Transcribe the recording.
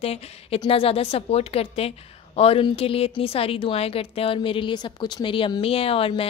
हैं, इतना ज़्यादा सपोर्ट करते हैं और उनके लिए इतनी सारी दुआएं करते हैं। और मेरे लिए सब कुछ मेरी अम्मी है और मैं।